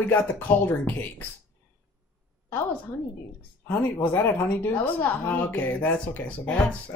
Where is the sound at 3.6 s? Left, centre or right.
Left.